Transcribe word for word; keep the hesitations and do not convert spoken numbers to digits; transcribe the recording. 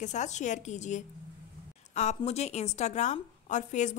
के साथ शेयर कीजिए। आप मुझे इंस्टाग्राम और फेसबुक।